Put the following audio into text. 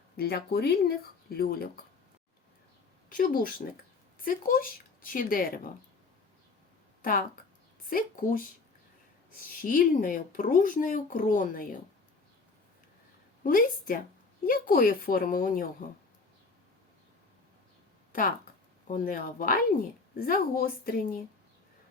Для курільних люльок. Чубушник – це кущ чи дерево? Так, це кущ з щільною пружною кроною. Листя якої форми у нього? Так, вони овальні, загострені.